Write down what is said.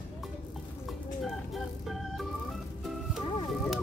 Bây giờ.